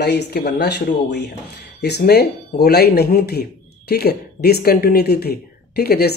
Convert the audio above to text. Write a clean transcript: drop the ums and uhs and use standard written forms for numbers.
इसके बनना शुरू हो गई है। इसमें गोलाई नहीं थी, ठीक है, डिसकंटिन्यूटी थी, ठीक है। जैसे।